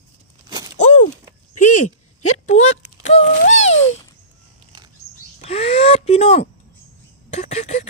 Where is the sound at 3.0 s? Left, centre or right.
Left.